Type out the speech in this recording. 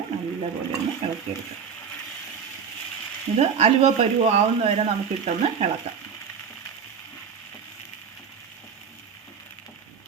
നല്ലപോലെ ഒന്ന് ഇളക്കിയെടുക്കാം. ഇത് അലുവ പരുവം ആവുന്ന വരെ നമുക്കിട്ടൊന്ന് ഇളക്കാം.